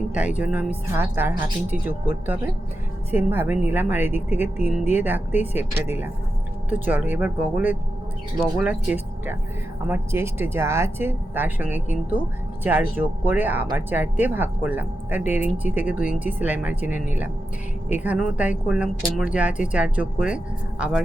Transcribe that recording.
তাই জন্য আমি 7 আর হাফ ইঞ্চি যোগ করতে হবে, সেমভাবে নিলাম। আর এদিক থেকে 3 দিয়ে দাগতেই শেপটা দিলাম। তো চলো এবার বগল আর চেস্টটা, আমার চেস্ট যা আছে তার সঙ্গে কিন্তু 4 যোগ করে আবার 4 দিয়ে ভাগ করলাম, তার 1.5 ইঞ্চি থেকে 2 ইঞ্চি সেলাই মার্জিনে নিলাম। এখানেও তাই করলাম, কোমর যা আছে 4 যোগ করে আবার।